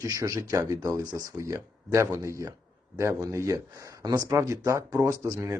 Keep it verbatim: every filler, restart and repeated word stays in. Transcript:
Ті, що життя віддали за своє. Де вони є? Де вони є? А насправді так просто змінити.